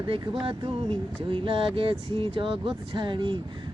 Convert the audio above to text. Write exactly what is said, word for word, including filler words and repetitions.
দেখবা তুমি চইলা গেছি জগৎ ছাড়ি।